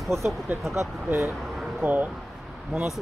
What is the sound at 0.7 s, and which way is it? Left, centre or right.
Speech, right.